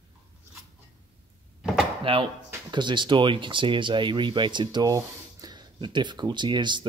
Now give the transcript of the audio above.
Now, because this door you can see is a rebated door, the difficulty is